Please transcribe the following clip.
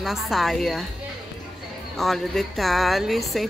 Na saia. Olha o detalhe, sem